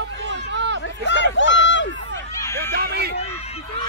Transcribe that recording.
He's coming across. New dummy.